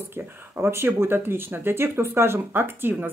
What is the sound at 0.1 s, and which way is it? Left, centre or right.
Speech, right.